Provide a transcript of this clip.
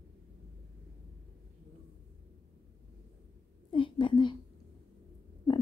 Đây, bạn này. Bạn.